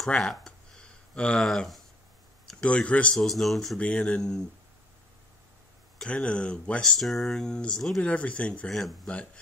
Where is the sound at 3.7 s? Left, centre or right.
Centre.